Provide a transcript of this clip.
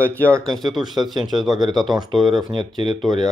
Статья Конституции 67, часть 2 говорит о том, что у РФ нет территории.